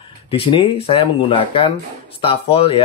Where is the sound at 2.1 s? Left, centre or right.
Centre.